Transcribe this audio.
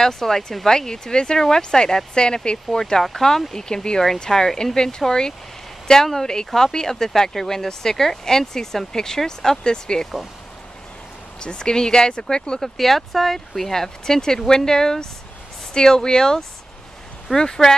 I also like to invite you to visit our website at santafeford.com. You can view our entire inventory, download a copy of the factory window sticker, and see some pictures of this vehicle. Just giving you guys a quick look of the outside. We have tinted windows, steel wheels, roof rack.